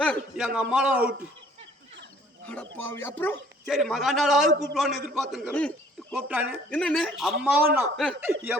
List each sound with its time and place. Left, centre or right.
0.0 s a man's voice: centre
2.7 s a man's voice: centre
6.1 s a man's voice: centre